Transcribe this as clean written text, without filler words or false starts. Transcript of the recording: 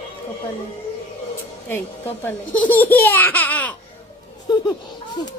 কপালে, এই কপালে।